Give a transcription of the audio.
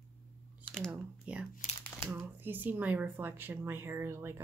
So yeah. Oh, if you see my reflection, my hair is like